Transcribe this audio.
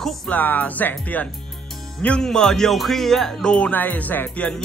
Khúc là rẻ tiền, nhưng mà nhiều khi ấy, đồ này rẻ tiền.